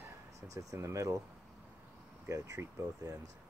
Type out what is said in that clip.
Since it's in the middle, we've got to treat both ends.